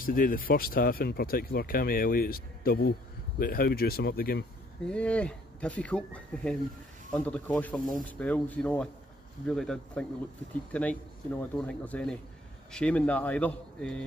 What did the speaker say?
Today, the first half in particular, Cammy Elliott's double. How would you sum up the game? Yeah, difficult. Under the cosh for long spells, you know, I really did think we looked fatigued tonight. You know, I don't think there's any shame in that either.